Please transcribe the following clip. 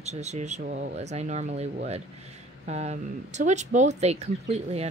As usual, as I normally would. To which both they completely